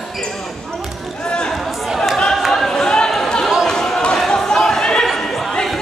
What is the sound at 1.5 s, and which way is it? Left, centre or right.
Chatter, centre.